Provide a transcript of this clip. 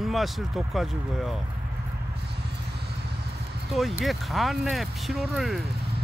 입맛을 돋궈주고요. 또 이게 간의 피로를